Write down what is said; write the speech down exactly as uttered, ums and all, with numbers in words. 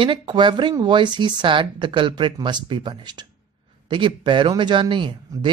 In a quavering voice he said the culprit must be punished. देखिए, पैरों में जान नहीं है।